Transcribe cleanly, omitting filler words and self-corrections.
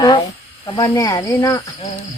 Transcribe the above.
ก็บ่แน่นี่เนาะ